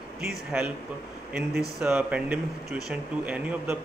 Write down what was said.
Please help in this pandemic situation to any of the